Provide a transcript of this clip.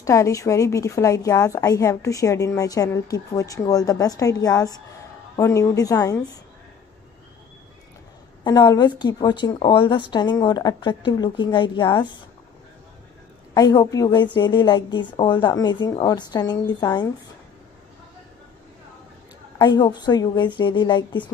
Stylish, very beautiful ideas I have to share in my channel. Keep watching all the best ideas or new designs, and always keep watching all the stunning or attractive looking ideas. I hope you guys really like these all the amazing or stunning designs. I hope so you guys really like this.